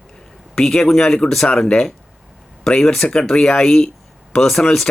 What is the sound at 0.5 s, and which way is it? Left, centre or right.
Speech, centre.